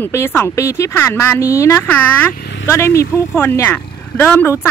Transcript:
ปี 2 ปีที่ผ่านมานี้นะคะ ก็ได้มีผู้คนเนี่ยเริ่มรู้จัก